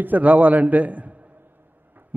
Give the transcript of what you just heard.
రావాలంటే.